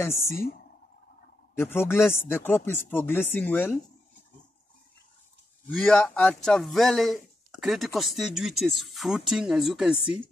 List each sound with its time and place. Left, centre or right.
0.3 s speech: left
1.6 s speech: centre
5.7 s speech: centre